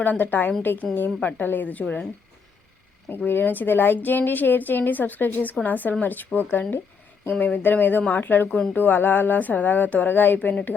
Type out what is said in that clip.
కూడా అంత time taking ఏం పట్టలేదు. చూడండి, మీకు వీడియో నచ్చితే లైక్ చేయండి, షేర్ చేయండి, సబ్స్క్రైబ్ చేసుకుని అసలు మర్చిపోకండి. ఇంక మేమిద్దరం ఏదో మాట్లాడుకుంటూ అలా అలా సరదాగా త్వరగా అయిపోయినట్టుగా.